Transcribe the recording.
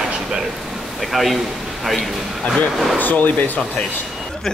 Actually better. Like how are you doing that? I do it solely based on taste.